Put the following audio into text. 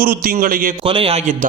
3 ತಿಂಗಳಿಗೆ ಕೊಲೆಯಾಗಿದ್ದ.